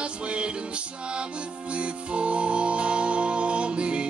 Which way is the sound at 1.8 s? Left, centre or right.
Right.